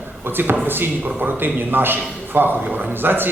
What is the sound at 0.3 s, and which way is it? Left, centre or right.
A man's voice, right.